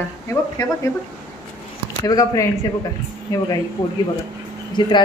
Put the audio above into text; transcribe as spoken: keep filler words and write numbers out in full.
हे बघ, हे बघ, हे बघ, हे बघा फ्रेंड्स, हे बघा, हे बघा, ही पोरगी बघा कशी त्रास.